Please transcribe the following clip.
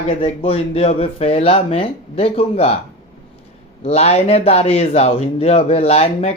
আগে দেখবো, হিন্দি হবে ফেলা মে দেখুঙ্গা। লাইনে দাঁড়িয়ে যাও, হিন্দি হবে লাইন মে।